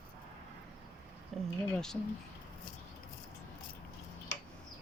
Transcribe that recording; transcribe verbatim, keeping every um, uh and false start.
Ee, başlamış.